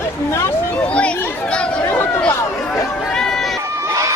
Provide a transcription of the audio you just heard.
Наших мрій. Приготувалися.